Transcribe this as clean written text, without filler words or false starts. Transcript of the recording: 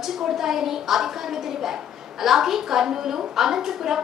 కొడతాయని అధికారులు తెలిపారు. అలాగే కర్నూలు, అనంతపురం,